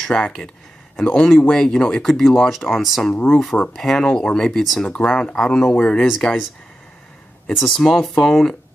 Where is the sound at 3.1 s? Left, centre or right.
Left.